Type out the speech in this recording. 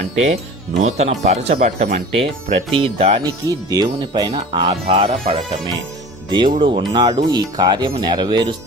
అంటే నూతన పరచబడటం అంటే ప్రతి దానికి దేవుని పైన ఆధారపడటమే. దేవుడు ఉన్నాడు, ఈ కార్యము నెరవేరుస్తాడు.